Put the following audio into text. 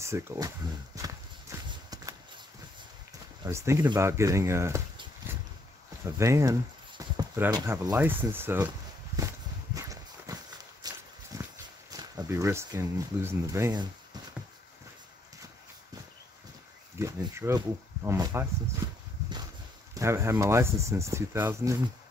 Bicycle. I was thinking about getting a van, but I don't have a license, so I'd be risking losing the van, getting in trouble on my license. I haven't had my license since 2000.